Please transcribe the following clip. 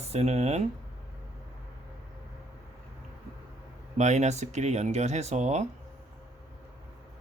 마이너스끼리 연결해서.